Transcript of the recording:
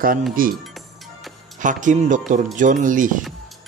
Kandi. Hakim Dr. John Lee.